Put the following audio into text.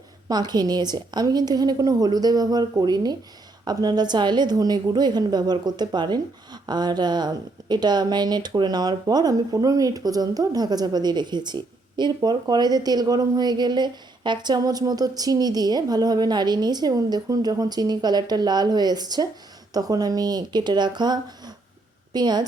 মাখিয়ে নিয়েছি। আমি কিন্তু এখানে কোনো হলুদের ব্যবহার করিনি, আপনারা চাইলে ধনে গুঁড়ো এখানে ব্যবহার করতে পারেন। আর এটা ম্যারিনেট করে নেওয়ার পর আমি 15 মিনিট পর্যন্ত ঢাকা চাপা দিয়ে রেখেছি। এরপর কড়াইতে তেল গরম হয়ে গেলে 1 চামচ মতো চিনি দিয়ে ভালোভাবে নাড়িয়ে নিয়েছি এবং দেখুন যখন চিনি কালারটা লাল হয়ে এসছে তখন আমি কেটে রাখা পেঁয়াজ।